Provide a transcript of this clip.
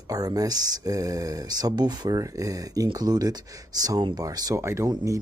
RMS subwoofer included soundbar, so I don't need